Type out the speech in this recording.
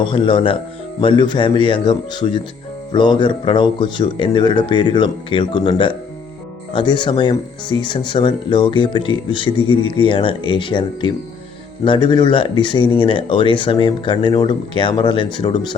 Mohan Lona, Mallu family അംഗം Sujith, vlogger Pranav കൊച്ചു എന്നിവരുടെ പേരുകളും കേൾക്കുന്നുണ്ട്. അതേസമയം സീസൺ 7 ലോഗോയെപ്പറ്റി വിശദീകരിക്കുകയാണ് ഏഷ്യാനെറ്റ് ടീം. നടുവിലുള്ള ഡിസൈനിങ്ങിന് ഒരേ സമയം കണ്ണിനോടും ക്യാമറ ലെൻസിനോടും.